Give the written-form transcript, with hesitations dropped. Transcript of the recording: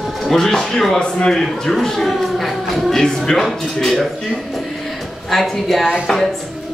Мужички у вас на вид дюжи, избенки крепкие. А тебя, отец?